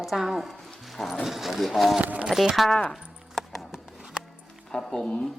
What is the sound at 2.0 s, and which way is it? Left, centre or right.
Speech, right.